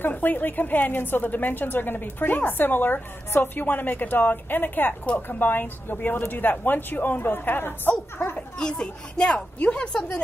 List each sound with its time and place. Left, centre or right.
0.0 s a woman's voice: left
8.4 s speech: centre